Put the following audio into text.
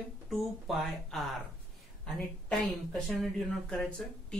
2 pi r. आणि time कशाने denote करायचं? टी.